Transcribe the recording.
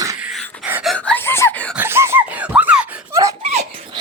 Arkadaşlar, arkadaşlar, orada bırak beni.